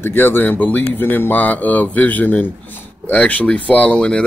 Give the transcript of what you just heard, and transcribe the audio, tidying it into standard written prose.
Together and believing in my vision and actually following it.